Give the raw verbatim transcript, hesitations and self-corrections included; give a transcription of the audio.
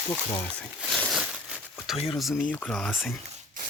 То красень. Ото я розумію, красень.